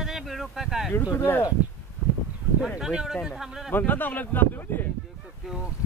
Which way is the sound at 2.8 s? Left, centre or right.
Centre.